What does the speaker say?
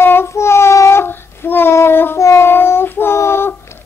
Fro, fro, fro, fro.